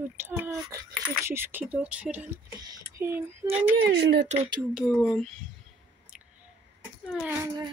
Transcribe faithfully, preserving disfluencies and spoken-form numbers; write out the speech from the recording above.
Tak, przyciski do otwierania. I no nieźle to tu było. No, ale.